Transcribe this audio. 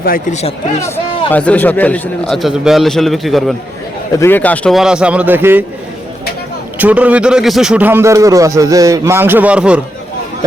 35, 37। 35, 37। আচ্ছা, 42 হলে বিক্রি করবেন। এদিকে কাস্টমার আছে, আমরা দেখি ছোটোর ভিতরে কিছু সুঠামদার গরু আছে যে মাংস ভরপুর।